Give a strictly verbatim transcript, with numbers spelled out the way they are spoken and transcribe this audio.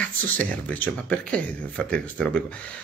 Cazzo serve? Cioè, ma perché fate queste robe qua?